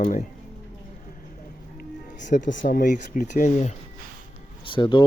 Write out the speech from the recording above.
Все те саме їх сплетіння. Все добре.